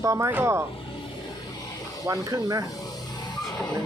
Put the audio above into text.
ต่อไม้ก็ วันครึ่งนะ